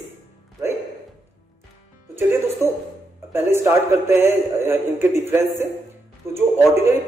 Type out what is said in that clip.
Right. तो चलिए दोस्तों, पहले स्टार्ट करते हैं इनके डिफरेंस से। तो जो ऑर्डिनरी